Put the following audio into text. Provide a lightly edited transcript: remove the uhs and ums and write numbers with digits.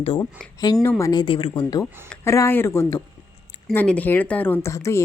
ಹೆಣ್ಣು ಮನೆ ದೇವ್ರಿಗೊಂದು, ರಾಯರಿಗೊಂದು. ನಾನಿದು ಹೇಳ್ತಾ ಇರುವಂತಹದ್ದು.